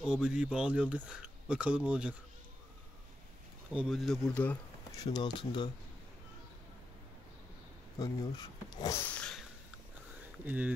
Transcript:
OBD'yi bağlayalım. Bakalım ne olacak. OBD de burada. Şunun altında yanıyor. İleri.